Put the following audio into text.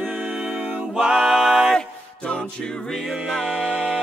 Why don't you realize?